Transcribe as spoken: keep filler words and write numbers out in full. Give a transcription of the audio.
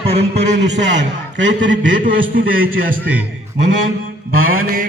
परंपरेनुसार काहीतरी भेटवस्तू द्यायची असते, म्हणून भावाने.